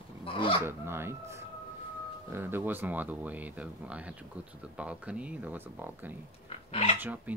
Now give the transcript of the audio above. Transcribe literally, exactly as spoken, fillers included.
Through the night. Uh, there was no other way. I had to go to the balcony. There was a balcony, and jump.